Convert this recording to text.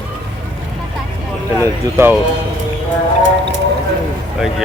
এখানে জুতাও এই যে।